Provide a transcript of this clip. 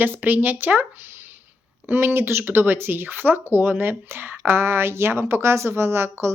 Для сприйняття. Мені дуже подобаються їх флакони. Я вам показувала, коли.